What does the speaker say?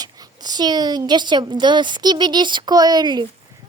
To just the Skibidi Squirrel.